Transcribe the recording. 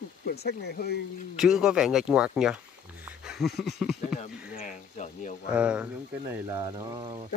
Quyển sách này hơi chữ có vẻ nghệch ngoạc nhỉ. Đây là bị nhà dở nhiều quá. À. Những cái này là nó.